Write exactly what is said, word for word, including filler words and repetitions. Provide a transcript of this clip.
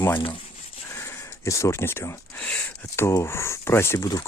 Нормально із сортністю. То в прайсі буду.